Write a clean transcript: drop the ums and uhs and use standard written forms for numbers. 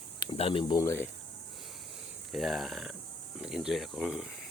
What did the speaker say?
Ang daming bunga eh. Kaya nag-enjoy akong.